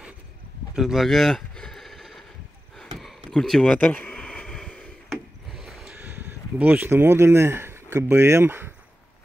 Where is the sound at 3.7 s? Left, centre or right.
Left.